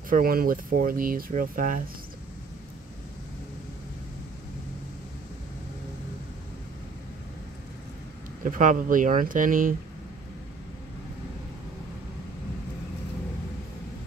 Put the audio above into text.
For one with 4 leaves real fast. There probably aren't any.